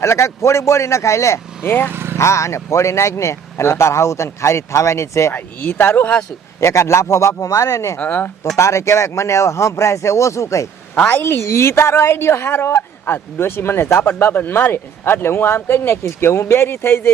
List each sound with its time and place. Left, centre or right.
0.0 s speech: left
1.9 s vehicle: right
2.1 s speech: left
5.3 s speech: left
6.6 s speech: left
7.9 s speech: left
8.5 s speech: left
10.9 s a woman's voice: left
11.2 s speech: left